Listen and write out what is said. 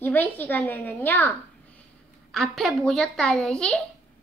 이번 시간에는요, 앞에 보셨다듯이